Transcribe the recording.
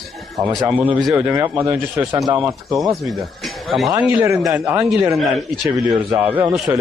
Ama sen bunu bize ödeme yapmadan önce söylesen daha mantıklı olmaz mıydı? Ama hangilerinden içebiliyoruz abi? Onu söyle.